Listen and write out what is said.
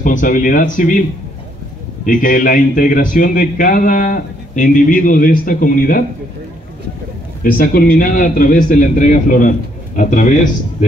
Responsabilidad civil y que la integración de cada individuo de esta comunidad está culminada a través de la entrega floral, a través de